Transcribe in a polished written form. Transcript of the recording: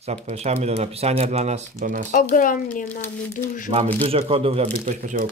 Zapraszamy do napisania do nas. Ogromnie mamy dużo. Mamy dużo kodów, jakby ktoś potrzebował.